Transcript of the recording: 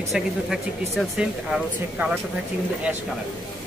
এটা কিন্তু থাকছে ক্রিস্টাল সিল্ক, আর হচ্ছে কালারটা থাকছে কিন্তু অ্যাশ কালার।